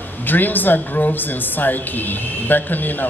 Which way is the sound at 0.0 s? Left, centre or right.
Left.